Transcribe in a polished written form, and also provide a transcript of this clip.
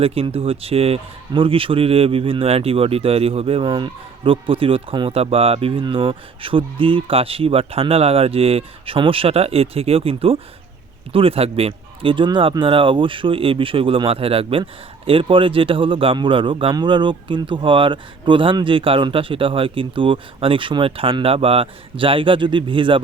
কিন্তু হচ্ছে মুরগি শরীরে বিভিন্ন অ্যান্টিবডি তৈরি হবে এবং রোগ প্রতিরোধ ক্ষমতা বা বিভিন্ন সর্দি, কাশি বা ঠান্ডা লাগার যে সমস্যাটা এ থেকেও কিন্তু দূরে থাকবে। এজন্য আপনারা অবশ্যই এই বিষয়গুলো মাথায় রাখবেন। এরপরে যেটা হলো গামবোরো রোগ। গামবোরো রোগ কিন্তু হওয়ার প্রধান যে কারণটা সেটা হয় কিন্তু অনেক সময় ঠান্ডা বা জায়গা যদি ভেজা।